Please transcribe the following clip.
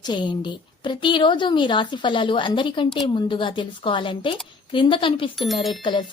చేయండి. ప్రతిరోజు మీ రాశి ఫలాలు అందరికంటే ముందుగా తెలుసుకోవాలంటే క్రింద కనిపిస్తున్న రెడ్ కలర్.